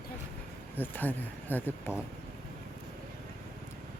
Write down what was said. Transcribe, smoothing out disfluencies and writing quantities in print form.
Thaij, thaij twb pom.